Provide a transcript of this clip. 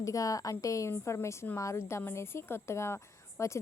కొద్దిగా అంటే ఇన్ఫర్మేషన్ మారుద్దామనేసి కొత్తగా వచ్చిన.